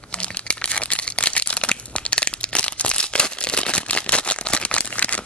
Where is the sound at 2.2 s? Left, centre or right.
Left.